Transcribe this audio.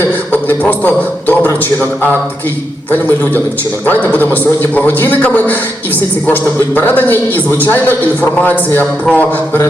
От не просто добрий вчинок, а такий вельми людяний вчинок. Давайте будемо сьогодні благодійниками, і всі ці кошти будуть передані. І, звичайно, інформація про передачу.